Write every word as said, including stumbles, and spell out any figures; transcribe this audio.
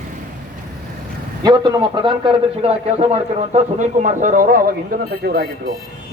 ಇವತ್ತು ನಮ್ಮ ಪ್ರಧಾನ ಕಾರ್ಯದರ್ಶಿಗಳ ಕೆಲಸ ಮಾಡ್ತಿರುವಂತಹ ಸುನೀಲ್ ಕುಮಾರ್ ಸರ್ ಅವರು ಅವಾಗ ಇಂಧನ ಸಚಿವರಾಗಿದ್ರು.